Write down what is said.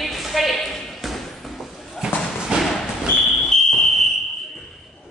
しっかり。